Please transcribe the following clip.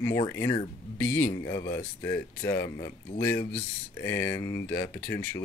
more inner being of us that lives and potentially.